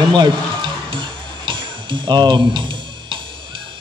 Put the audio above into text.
I'm like,